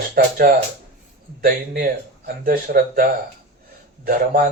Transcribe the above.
भ्रष्टाचार, दैन्य, अंधश्रद्धा,